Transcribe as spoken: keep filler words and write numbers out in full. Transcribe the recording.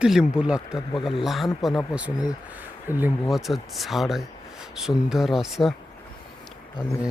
किती लिंबू लागतात बघा. लहानपणापासून हे लिंबूचं झाड आहे सुंदर असं आणि.